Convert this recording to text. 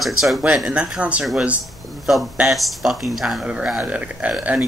So I went, and that concert was the best fucking time I've ever had at any.